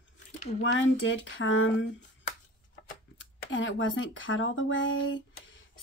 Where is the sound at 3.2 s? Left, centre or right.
Left.